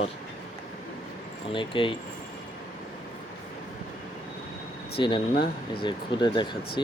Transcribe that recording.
অনেকেই চিনেন না, এই যে খুলে দেখাচ্ছি।